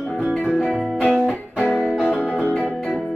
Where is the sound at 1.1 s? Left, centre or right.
Centre.